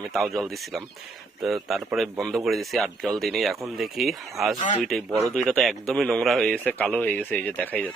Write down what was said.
আমি তাও জল দিছিলাম। তো তারপরে বন্ধ করে দিছি, আর জল দিইনি। এখন দেখি হাঁস দুইটাই, বড় দুইটা তো একদমই নোংরা হয়ে গেছে, কালো হয়ে গেছে, এই যে দেখাই যাচ্ছে।